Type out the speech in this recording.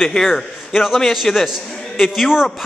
To hear. You know, let me ask you this. If you were a